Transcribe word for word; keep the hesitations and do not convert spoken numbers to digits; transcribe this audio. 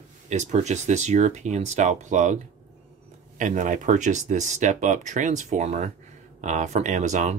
is purchase this European style plug, and then I purchased this step-up transformer uh, from Amazon.